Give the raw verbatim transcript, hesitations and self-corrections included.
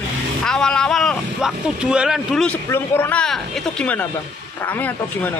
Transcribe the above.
Awal-awal waktu jualan dulu sebelum corona itu gimana, Bang? Rame atau gimana?